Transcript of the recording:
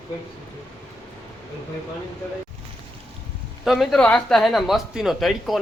તો મિત્રો, આસ્તા હે ને મસ્તીનો તડકો.